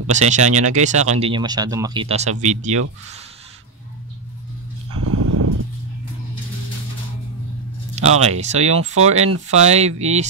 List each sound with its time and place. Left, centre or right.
0.1 s speech: centre
4.9 s a sound: right
7.9 s speech: centre
8.7 s speech: right
9.5 s speech: centre